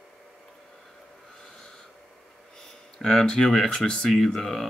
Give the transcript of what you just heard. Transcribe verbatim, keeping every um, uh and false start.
And here we actually see the